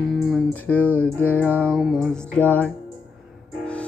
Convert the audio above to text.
Until the day I almost die.